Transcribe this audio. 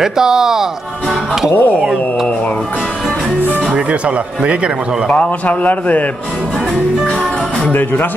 Beta Talk. ¿De qué quieres hablar? ¿De qué queremos hablar? Vamos a hablar de Jurassic.